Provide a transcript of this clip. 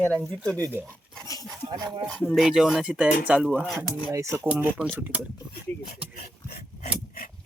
मंडळी, जेवणाची तयारी चालू आहे आणि आईचं कोंबो पण सुटी करतो.